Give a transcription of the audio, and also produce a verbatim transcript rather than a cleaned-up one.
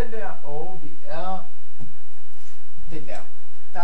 Den der, og det er den der.